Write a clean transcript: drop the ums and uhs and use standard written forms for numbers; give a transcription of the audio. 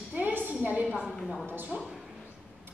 Signalée par une numérotation.